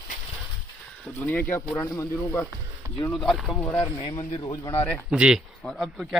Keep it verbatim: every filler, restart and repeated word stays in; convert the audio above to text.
तो दुनिया क्या पुराने मंदिरों का जीर्णोद्धार कम हो रहा है, नए मंदिर रोज बना रहे हैं। जी। और अब तो क्या।